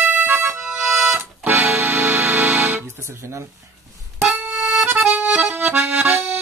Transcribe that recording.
Y este es el final.